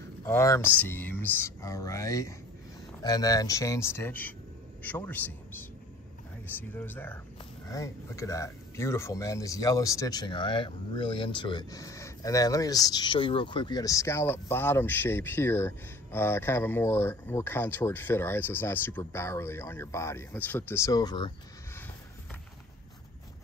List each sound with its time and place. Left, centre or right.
0.2 s speech: centre
6.7 s speech: centre